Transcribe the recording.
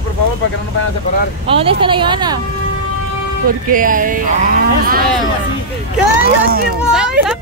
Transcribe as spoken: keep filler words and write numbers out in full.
Por favor, para que no nos vayan a separar. ¿A dónde está la Joana? Porque a ella. Ah, ¿Qué? Yo aquí voy.